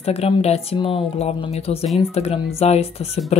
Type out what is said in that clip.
Instagram, recimo, uglavnom je to za Instagram, zaista se brzo